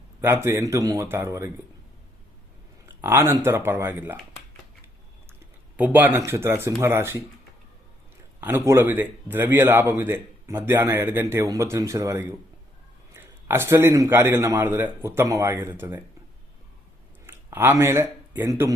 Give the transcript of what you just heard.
ರಾತ್ರಿ 8:36ವರೆಗೂ. ಆ ನಂತರ ಪರವಾಗಿಲ್ಲ. ಪುಬ್ಬ ನಕ್ಷತ್ರ, ಸಿಂಹರಾಶಿ, ಅನುಕೂಲವಿದೆ, ದ್ರವ್ಯ ಲಾಭವಿದೆ ಮಧ್ಯಾಹ್ನ 2 ಗಂಟೆ 9 ನಿಮಿಷದವರೆಗೂ. ಅಷ್ಟರಲ್ಲಿ ನಿಮ್ಮ ಕಾರ್ಯಗಳನ್ನ ಮಾಡಿದ್ರೆ ಉತ್ತಮವಾಗಿರುತ್ತದೆ. ಆಮೇಲೆ 8.